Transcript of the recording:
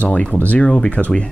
All equal to 0 because we